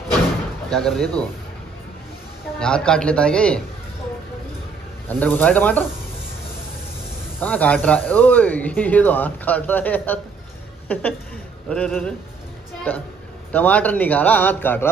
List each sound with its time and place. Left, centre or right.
0.7 s speech: centre
2.6 s speech: centre
5.0 s speech: centre
7.3 s a woman's voice: centre
13.5 s speech: centre